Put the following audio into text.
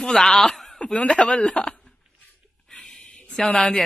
复杂啊，不用再问了，相当简。